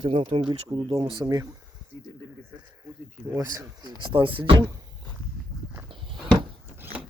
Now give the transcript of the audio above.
На автомобільчику додому самі. Ось стан сидінь.